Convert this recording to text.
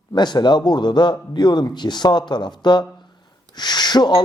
Mesela burada da diyorum ki sağ tarafta şu.